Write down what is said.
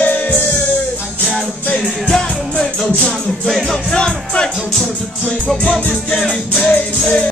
I gotta make it. Gotta make it. No time to fake. No time to fake. No perpetrating. No this game, baby.